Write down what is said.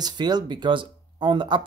Field because on the